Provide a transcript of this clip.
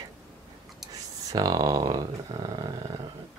So.